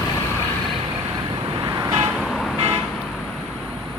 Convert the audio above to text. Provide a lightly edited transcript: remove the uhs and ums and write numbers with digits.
(no speech)